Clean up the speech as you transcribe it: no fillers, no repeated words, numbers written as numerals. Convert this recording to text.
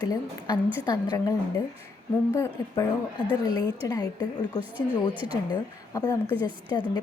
ഇതിൽ 5 തന്ത്രങ്ങളുണ്ട്. മുമ്പ് എപ്പോഴോ അത് റിലേറ്റഡ് ആയിട്ട് ഒരു ക്വസ്റ്റ്യൻ ചോദിച്ചിട്ടുണ്ട്. അപ്പോൾ നമുക്ക് ജസ്റ്റ് അതിന്റെ